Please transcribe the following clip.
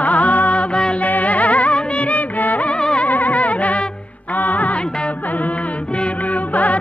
ஆவல நிறைவேற ஆண்டவன்.